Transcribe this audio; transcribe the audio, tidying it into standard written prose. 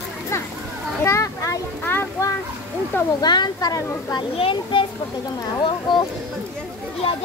No. Acá hay agua, un tobogán para los valientes, porque yo me ahogo. Y allá.